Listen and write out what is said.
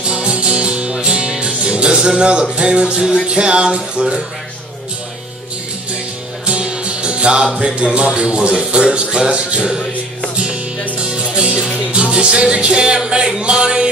He missed another payment to the county clerk. The cop picked him up, he was a first-class jerk. He said you can't make money.